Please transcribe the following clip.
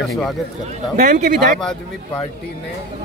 स्वागत करता हूँ। मैम के विधायक आम आदमी पार्टी ने।